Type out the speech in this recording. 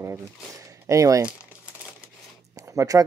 Whatever. Anyway, my truck.